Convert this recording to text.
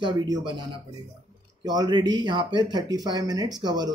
का वीडियो बनाना पड़ेगा कि ऑलरेडी यहाँ पे 35 मिनट्स कवर हो।